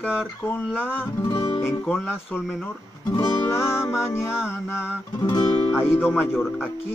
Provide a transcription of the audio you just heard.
Con la, en con la sol menor, con la mañana. Ahí do mayor, aquí.